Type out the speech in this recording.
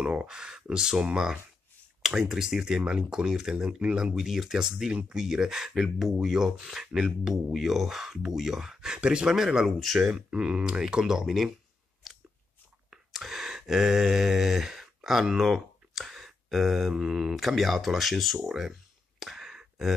Insomma, a intristirti, a immalinconirti, a illanguidirti, a sdilinquire nel buio, nel buio, il buio. Per risparmiare la luce, i condomini hanno cambiato l'ascensore.